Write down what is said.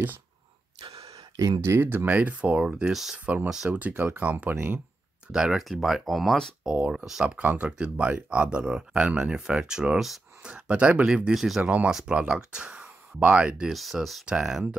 Indeed made for this pharmaceutical company directly by Omas or subcontracted by other pen manufacturers. But I believe this is an Omas product by this stand.